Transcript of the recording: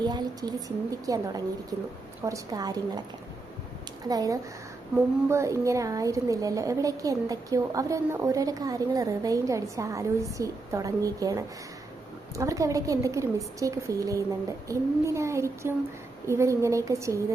റിയാലിറ്റിയിൽ ചിന്തിക്കാൻ തുടങ്ങിയിരിക്കുന്നു കുറച്ച് കാര്യങ്ങളൊക്കെ. അതായത് മുമ്പ് ഇങ്ങനെ ആയിരുന്നില്ലല്ലോ, എവിടെയൊക്കെ എന്തൊക്കെയോ അവരൊന്ന് ഓരോരോ കാര്യങ്ങൾ റിവൈൻഡ് അടിച്ച് ആലോചിച്ച് തുടങ്ങിയിരിക്കുകയാണ്. അവർക്ക് എവിടെയൊക്കെ എന്തൊക്കെയോ ഒരു മിസ്റ്റേക്ക് ഫീൽ ചെയ്യുന്നുണ്ട്. എന്തിനായിരിക്കും ഇവരിങ്ങനെയൊക്കെ ചെയ്തത്?